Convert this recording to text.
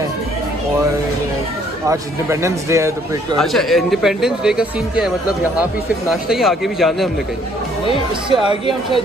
और आज independence day है तो फिर। अच्छा, इंडिपेंडेंस डे का सीन क्या है? मतलब यहाँ पे सिर्फ नाश्ता ही, आगे भी जाना है हमने कहीं? नहीं, इससे आगे हम शायद।